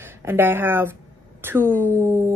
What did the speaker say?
And I have two